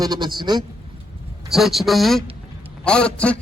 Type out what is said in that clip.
Kelimesini seçmeyi artık.